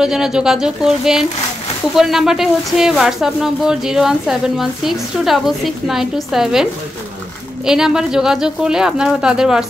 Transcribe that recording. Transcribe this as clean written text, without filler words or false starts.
জন্য যোগাযোগ করবেন। উপরের নাম্বারটাই হচ্ছে হোয়াটসঅ্যাপ নম্বর 01716266927। এই নাম্বারে যোগাযোগ করলে আপনারা তাদের হোয়াটসঅ্যাপ।